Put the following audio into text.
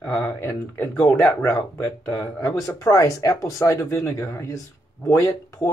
And go that route. But I was surprised, apple cider vinegar. I just boil it, pour.